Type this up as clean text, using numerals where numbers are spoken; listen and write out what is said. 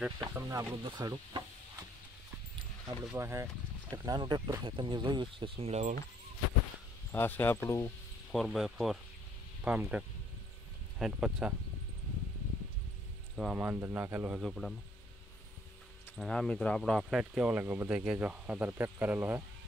Tractor તમને આપણું દેખાડું. આપણી પાસે એક નાનું ટ્રેક્ટર છે, તમે જોયું જ છે શિંગડાવાળું. આ છે આપણું 4x4 farm track 6050. તો આમાં અંદર નાખેલો છે ઝૂંપડામાં. અને હા મિત્રો, આપણો આ ફ્લાઇટ કેવો લાગ્યો બધા કહેજો. અત્યારે પેક કરેલો છે.